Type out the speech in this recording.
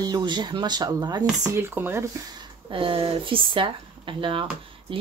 الوجه ما شاء الله. غادي نسيي لكم غير في الساعة على.